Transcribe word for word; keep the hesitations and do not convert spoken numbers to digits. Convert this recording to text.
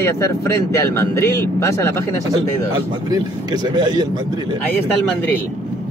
Y hacer frente al mandril, pasa a la página sesenta y dos. Al, al mandril, que se ve ahí el mandril, ¿eh? Ahí está el mandril.